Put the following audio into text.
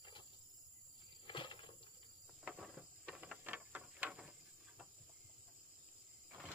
(no speech)